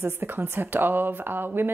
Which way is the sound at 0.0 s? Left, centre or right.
Right.